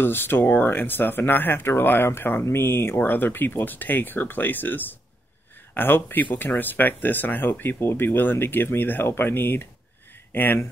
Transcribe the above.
The store and stuff and not have to rely upon me or other people to take her places. I hope people can respect this, and I hope people will be willing to give me the help I need. And